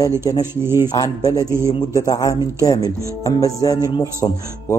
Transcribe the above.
ذلك نفيه عن بلده مدة عام كامل. أما الزاني المحصن.